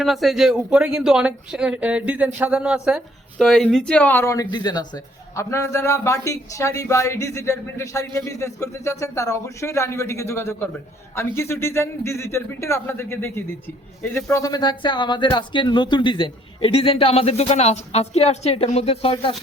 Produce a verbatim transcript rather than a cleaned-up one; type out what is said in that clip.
আছে। এই যে উপরে কিন্তু অনেক ডিজাইন সাজানো আছে, তো এই নিচেও আরো অনেক ডিজাইন আছে। আপনারা যারা বাটিক শাড়ি বা এই ডিজিটাল প্রিন্টের শাড়ি নিয়ে বিজনেস করতে চাচ্ছেন, তারা অবশ্যই রানী বাটিকে যোগাযোগ করবেন। আমি কিছু ডিজাইন ডিজিটাল প্রিন্টের আপনাদেরকে দেখিয়ে দিচ্ছি। এই যে প্রথমে থাকছে আমাদের আজকের নতুন ডিজাইন। এই ডিজাইনটা আমাদের দোকানে আজ- আজকে আসছে। এটার মধ্যে ছয়টা।